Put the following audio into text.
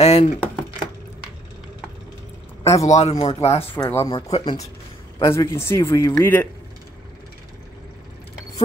And I have a lot of more glassware, a lot more equipment. But as we can see, if we read it,